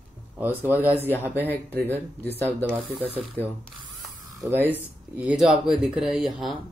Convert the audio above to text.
और उसके बाद गाइस यहाँ पे है एक ट्रिगर जिससे आप दबा के कर सकते हो। तो गाइस ये जो आपको दिख रहा है यहाँ।